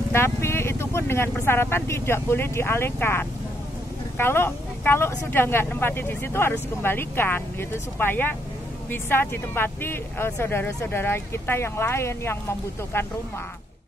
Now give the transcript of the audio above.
Tapi itu pun dengan persyaratan tidak boleh dialihkan. Kalau sudah nggak nempati di situ harus dikembalikan gitu supaya bisa ditempati saudara-saudara kita yang lain yang membutuhkan rumah.